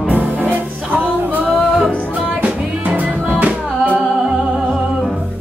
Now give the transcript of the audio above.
It's almost like being in love.